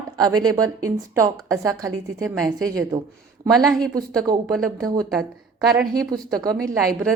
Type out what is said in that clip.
Available in stock असा खाली तिथे मॅसेज येतो. मला ही पुस्तकं उपलब्ध होतात, कारण ही पुस्तकं मी लायब्ररी.